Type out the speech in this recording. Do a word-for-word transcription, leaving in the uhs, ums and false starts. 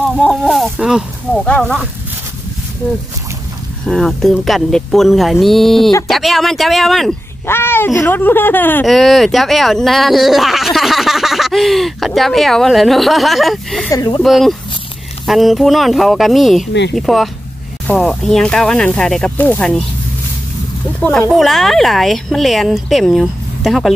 โมโม เอา โมเก้าเนาะ อ้าวตืมกันเด็ดปุนค่ะนี่ จับแอวมันจับแอวมัน ไอ้จะรุดมือ เออจับแอวนั่นล่ะเขาจับแอวมาแล้วเนาะ จะรุด เบิงอันผู้นอนเผากะมีอีพอพอเฮียงเก้าอันนั้นค่ะได้กระปูค่ะนี่กระปูหลายหลายมันแลนเต็มอยู่ แต่เขาก็